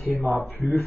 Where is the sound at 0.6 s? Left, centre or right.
Right.